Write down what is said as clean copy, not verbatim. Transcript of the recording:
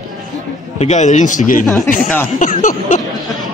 The guy that instigated it. Yeah.